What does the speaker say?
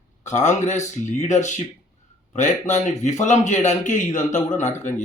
Congress leadership ప్రయత్నాన్ని విఫలం చేయడానికే ఇదంతా కూడా నాటకం.